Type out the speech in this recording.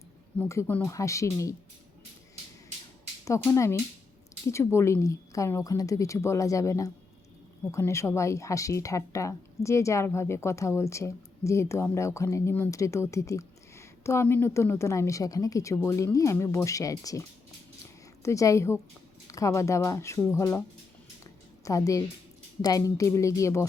মুখে কোনো হাসি নেই। তখন আমি কিছু বলিনি, কারণ ওখানে তো কিছু বলা যাবে না। ওখানে সবাই হাসি ঠাট্টা, যে যারভাবে কথা বলছে, যেহেতু আমরা ওখানে নিমন্ত্রিত অতিথি। তো আমি নতুন নতুন, আমি সেখানে কিছু বলিনি, আমি বসে আছি। তো যাই হোক, খাওয়া দাওয়া শুরু হলো। তাদের ডাইনিং টেবিলে গিয়ে।